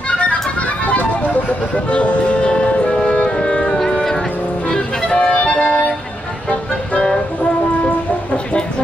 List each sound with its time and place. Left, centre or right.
0.1 s music: left
6.9 s music: left